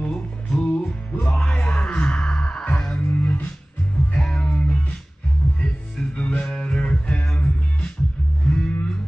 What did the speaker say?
L, lion. M, M. This is the letter M. M.